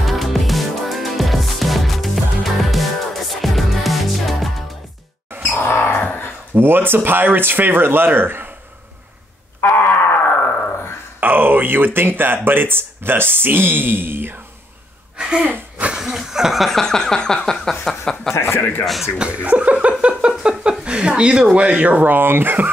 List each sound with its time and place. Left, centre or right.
0.0 s music: centre
5.5 s a sound: left
6.5 s speech: right
9.6 s a sound: left
11.1 s speech: right
15.1 s a sound: centre
16.0 s speech: centre
18.3 s a man's voice: left
19.1 s speech: right